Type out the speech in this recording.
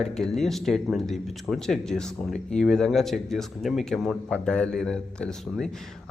అక్కడికి వెళ్ళి statement తీపించుకొని check చేసుకోండి. ఈ విధంగా చెక్ చేసుకుంటే మీకు అమౌంట్ పడ్డాయా లేదా తెలుస్తుంది.